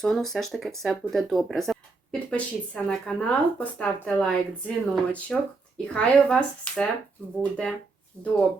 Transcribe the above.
Все ж таки все буде добре. Підпишіться на канал, поставте лайк, дзвіночок, і хай у вас все буде добре.